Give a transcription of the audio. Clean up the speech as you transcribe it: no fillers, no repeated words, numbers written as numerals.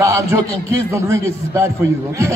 I'm joking. Kids, don't drink this. It's bad for you, okay?